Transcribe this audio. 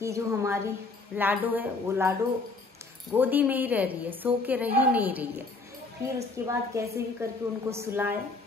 कि जो हमारी लाडो है वो लाडो गोदी में ही रह रही है, सो के रह ही नहीं रही है। फिर उसके बाद कैसे भी करके उनको सुलाए।